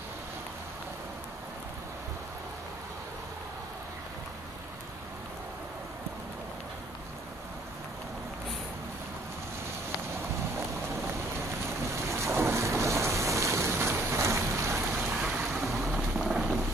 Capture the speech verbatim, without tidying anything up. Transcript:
(no speech)